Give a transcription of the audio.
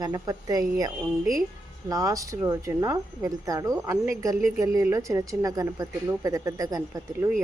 గణపతయ్య ఉండి లాస్ట్ రోజున వెళ్తాడు. అన్ని గల్లీ గల్లీలో చిన్న చిన్న గణపతులు, పెద్ద పెద్ద గణపతులు.